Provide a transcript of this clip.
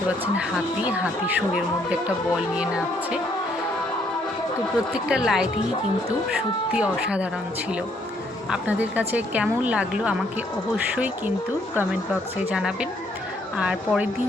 পাচ্ছেন হাতি, হাতির শুঁড়ের মধ্যে একটা বল নিয়ে নাচছে। তো প্রত্যেকটা লাইটিংই কিন্তু সত্যি অসাধারণ ছিল। আপনাদের কাছে কেমন লাগলো আমাকে অবশ্যই কিন্তু কমেন্ট বক্সে জানাবেন। আর পরের দিন।